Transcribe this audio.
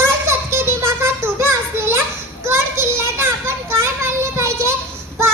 शतके दिमाखात उभ्या असलेल्या गड किल्ल्यांना आपण काय मानले पाहिजे?